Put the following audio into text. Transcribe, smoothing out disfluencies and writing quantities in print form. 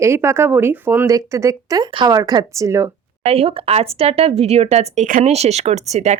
এই পাকা বুড়ি ফোন দেখতে দেখতে খাবার খাচ্ছিল। যাই হোক, আজ টাটা, ভিডিওটা আজ এখানেই শেষ করছি। দেখ।